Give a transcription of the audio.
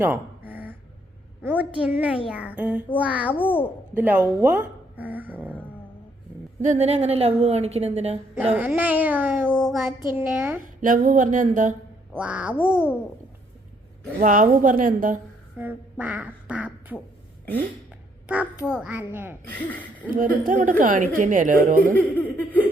മൂത്തിന്നയാ വാവു. ഇത് ലവ്വാ? ഇതെന്തിനാ അങ്ങനെ ലവ് കാണിക്കണ? എന്തിനാ? ലവ് പറഞ്ഞ എന്താ? വാവു. വാവു പറഞ്ഞ എന്താ? പാപ്പു. പാപ്പു ആണ്. വെറുതെ അങ്ങോട്ട് കാണിക്കുന്നല്ലേ ഓരോന്ന്.